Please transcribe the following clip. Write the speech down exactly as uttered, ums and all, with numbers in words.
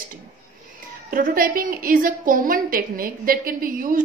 Prototyping is a common technique that can be used.